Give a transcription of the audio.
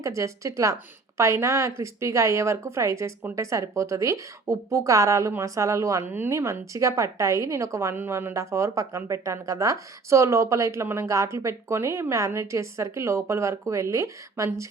ఇంకా జస్ట్ ఇట్లా పైన క్రిస్పీగా అయ్యే వరకు ఫ్రై చేసుకుంటే సరిపోతది. ఉప్పు, కారాలు, మసాలాలు అన్నీ మంచిగా పట్టాయి. నేను ఒక 1, 1 ½ అవర్ పక్కన పెట్టాను కదా! సో, లోపల ఇట్లా మనం ఘాట్లు పెట్టుకొని మ్యారినేట్ చేసేసరికి లోపల వరకు వెళ్ళి మంచిగా.